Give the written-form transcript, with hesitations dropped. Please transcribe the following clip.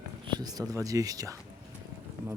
320.